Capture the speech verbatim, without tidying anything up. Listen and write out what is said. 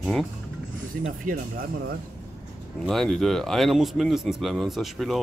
Hm? Müssen immer vier dann bleiben, oder was? Nein, die, einer muss mindestens bleiben, sonst ist das Spiel aus.